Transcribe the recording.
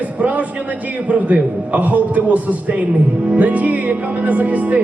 Справжню надію правдиву. A hope that will sustain me. Надію, яка мене захистить.